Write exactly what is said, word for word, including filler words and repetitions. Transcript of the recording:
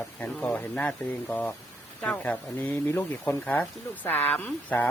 เห็นก่อเห็นหน้าตัวเองก่อ เจ้า นะครับ อันนี้มีลูกกี่คนครับ มีลูกสาม สาม